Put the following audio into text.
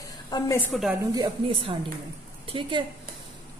अब मैं इसको डालूंगी अपनी इस हांडी में, ठीक है।